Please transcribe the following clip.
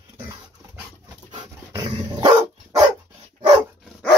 (no speech)